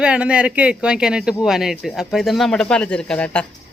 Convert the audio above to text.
വേണം നേരെ കേക്ക് വാങ്ങിക്കാനായിട്ട് പോവാനായിട്ട്. അപ്പൊ ഇതാണ് നമ്മുടെ പലചരക്കട കേട്ടാ.